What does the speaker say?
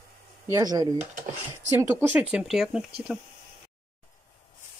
Я жарю их. Всем, кто кушает, всем приятного аппетита.